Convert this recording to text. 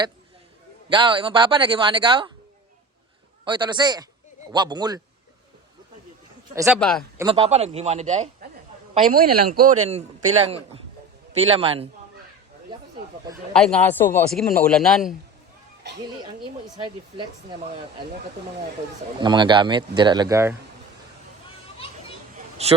Gaw, imong papa nagimo ani gaw? Oy, talusi. Wa bungol. Isa ba? Imong papa naghimo ani day? Pahimuin na lang ko then pilang pila man. Ay ngaso, sige man maulanan. Dili ang imo is hard flex nga mga ano kato mga pwede sa ulan. Nga mga gamit dira lagar.